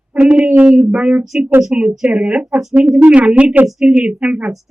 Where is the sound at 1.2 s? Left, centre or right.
Centre.